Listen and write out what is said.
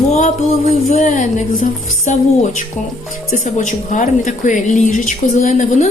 Бабловий веник за савочком. Це савочок гарний, таке ліжечко зелене. Воно